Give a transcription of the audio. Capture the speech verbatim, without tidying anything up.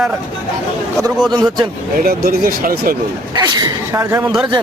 কতটুকু ওজন ধরছেন? এটা ধরেছে সাড়ে ছয় মণ। সাড়ে ছয় মণ ধরেছেন।